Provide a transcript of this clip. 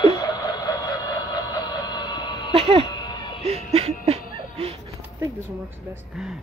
I think this one works the best.